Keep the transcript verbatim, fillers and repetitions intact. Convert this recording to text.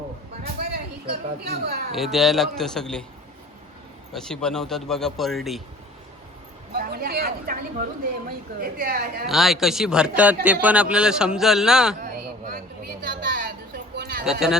हे द्यायला लागतं सगळे. कशी बनवतात बघा परडी. चांगली भरून दे मग. नाही, कशी भरतात ते पण आपल्याला समजल ना त्याच्यानंतर.